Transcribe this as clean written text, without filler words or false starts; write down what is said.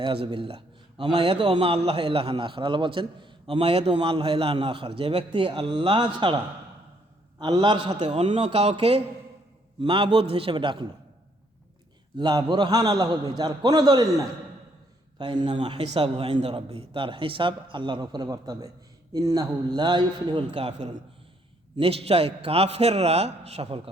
ইয়াজুবিল্লাহ। ওমা ইয়াদু ওমা আল্লাহ ইলাহান আখার, আল্লাহ বলছেন ওমা ইয়াদু ওমা আল্লাহ ইলাহান আখার, যে ব্যক্তি আল্লাহ ছাড়া আল্লাহর সাথে অন্য কাউকে মাবুদ হিসেবে ডাকলো, লা বুরহান আল্লাহ হবে, যার কোনো দলিল নাই, ফাইন্নামা হিসাব ইনদা রাব্বি, তার হিসাব আল্লাহর উপরে বর্তাবে। ইন্নাহু লা ইউফলিহুল কাফিরুন, নিশ্চয় কাফেররা সফল।